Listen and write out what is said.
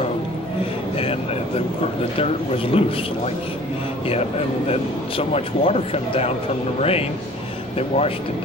And the dirt was loose, like, yeah, and so much water come down from the rain that washed it.